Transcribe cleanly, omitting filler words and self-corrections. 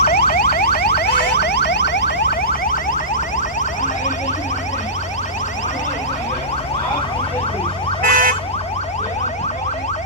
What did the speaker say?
(no speech)